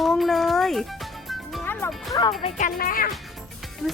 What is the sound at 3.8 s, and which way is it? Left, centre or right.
Speech, centre.